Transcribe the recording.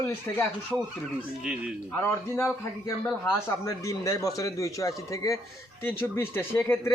40 থেকে 170 পিস। জি জি জি। আর অরিজিনাল খাকি ক্যাম্বেল হাঁস আপনার ডিম দেয় বছরে 280 থেকে 320টা। সেক্ষেত্রে।